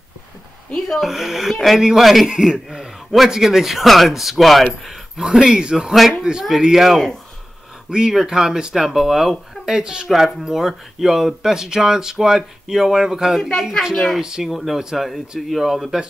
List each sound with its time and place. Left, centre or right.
0.7 s speech: centre
2.2 s a man's voice: centre
6.6 s speech: centre
10.0 s speech: centre
13.4 s a woman's voice: centre
14.2 s speech: centre